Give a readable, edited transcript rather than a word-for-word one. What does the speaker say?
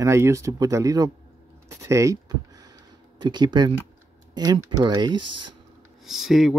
And I used to put a little tape to keep it in place. See,